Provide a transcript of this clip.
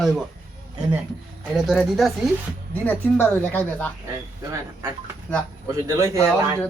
হইব এনে এটা তোরে দিতাছি, দিনে তিনবার হইলে খাইবে, যা। যা। ওষুধ লইছে।